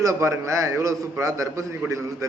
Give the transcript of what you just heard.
பாருங்களேன், எவ்வளோ சூப்பராக தர்பூசணி கொடியில இருந்து.